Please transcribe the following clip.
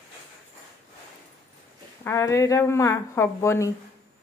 ଆରେ ଏଇଟା ମା ହବନି।